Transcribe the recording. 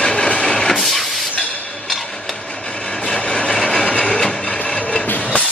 (no speech)